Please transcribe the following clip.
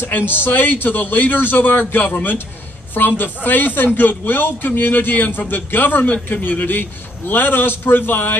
And say to the leaders of our government, from the faith and goodwill community and from the government community, let us provide.